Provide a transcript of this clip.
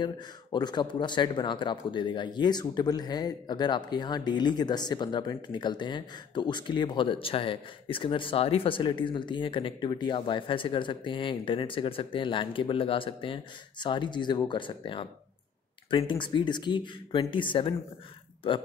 और उसका पूरा सेट बनाकर आपको दे देगा। ये सूटेबल है अगर आपके यहाँ डेली के 10 से 15 प्रिंट निकलते हैं तो उसके लिए बहुत अच्छा है। इसके अंदर सारी फैसिलिटीज़ मिलती हैं, कनेक्टिविटी आप वाईफाई से कर सकते हैं, इंटरनेट से कर सकते हैं, लैन केबल लगा सकते हैं, सारी चीज़ें वो कर सकते हैं आप। प्रिंटिंग स्पीड इसकी 27।